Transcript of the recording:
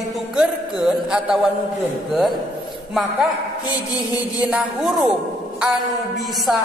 Ditukerkeun atawa nukerkeun, maka hiji-hijina huruf anu bisa.